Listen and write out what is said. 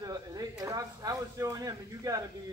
And I was showing him, you got to be.